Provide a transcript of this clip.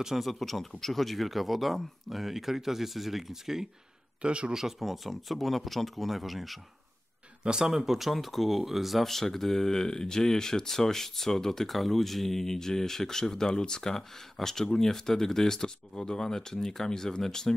Zaczynając od początku, przychodzi wielka woda i Caritas Diecezji Legnickiej też rusza z pomocą. Co było na początku najważniejsze? Na samym początku zawsze, gdy dzieje się coś, co dotyka ludzi, dzieje się krzywda ludzka, a szczególnie wtedy, gdy jest to spowodowane czynnikami zewnętrznymi,